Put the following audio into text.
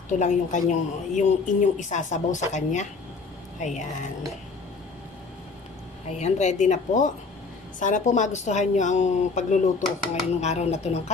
Ito lang yung inyong isasabaw sa kanya. Ayan. Ayan, ready na po. Sana po magustuhan nyo ang pagluluto ko ngayong araw na to ng